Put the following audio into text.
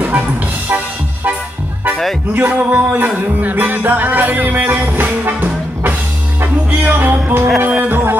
Hey. Yo no voy a olvidarme de ti. Yo no puedo.